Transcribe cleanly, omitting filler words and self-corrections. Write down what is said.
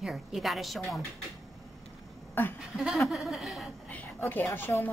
Here, you got to show them. Okay, I'll show them.